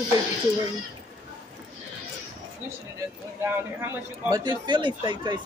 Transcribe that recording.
252, honey. We should have just went down there. How much you But this Philly steak tastes.